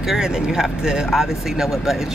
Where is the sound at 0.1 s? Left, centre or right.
Centre.